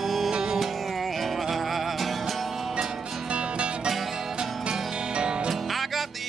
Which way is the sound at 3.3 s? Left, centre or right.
Right.